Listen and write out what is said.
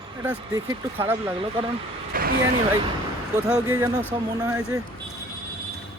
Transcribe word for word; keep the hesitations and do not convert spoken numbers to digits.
এটা দেখে একটু খারাপ লাগলো, কারণ কি জানি ভাই, কোথাও গিয়ে যেন সব মনে হয় যে।